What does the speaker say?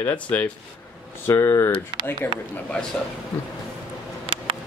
That's safe. Surge. I think I ripped my bicep.